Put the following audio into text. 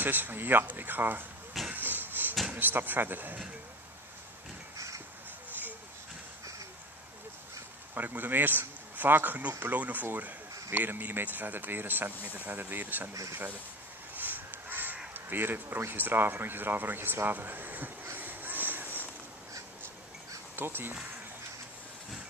Is van ja, ik ga een stap verder. Maar ik moet hem eerst vaak genoeg belonen voor weer een millimeter verder, weer een centimeter verder, weer een centimeter verder. Weer rondjes draven, rondjes draven, rondjes draven. Tot hij